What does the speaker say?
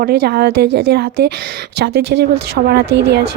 যাদের যাদের হাতে, যাদের যাদের বলতে সবার হাতেই দেওয়া ছিল।